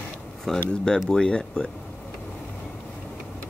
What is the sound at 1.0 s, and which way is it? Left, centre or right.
Speech, centre.